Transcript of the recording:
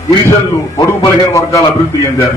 గిరిజనులు, బడుగు బలహీన వర్గాల అభివృద్ధి చెందారు.